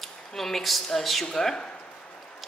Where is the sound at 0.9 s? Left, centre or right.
Centre.